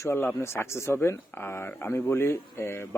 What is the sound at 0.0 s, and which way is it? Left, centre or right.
Speech, left.